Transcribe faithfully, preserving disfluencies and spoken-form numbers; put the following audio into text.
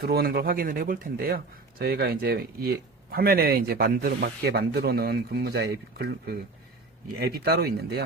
들어오는 걸 확인을 해볼 텐데요. 저희가 이제 이 화면에 이제 만들어 맞게 만들어 놓은 근무자 앱, 그, 그, 이 앱이 따로 있는데요.